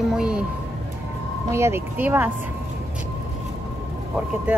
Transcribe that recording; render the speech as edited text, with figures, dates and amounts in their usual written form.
Muy, muy adictivas, porque te